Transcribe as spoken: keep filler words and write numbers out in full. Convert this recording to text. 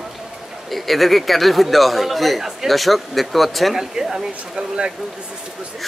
এদেরকে cattle feed দেওয়া হয়। দর্শক দেখতে পাচ্ছেন। আমি সকালবেলা একদম।